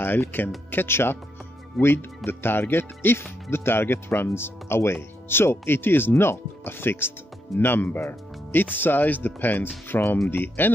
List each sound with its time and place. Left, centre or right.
0.0 s speech: left